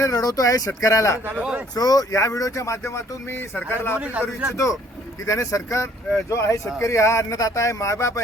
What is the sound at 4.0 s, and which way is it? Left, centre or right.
Speech, centre.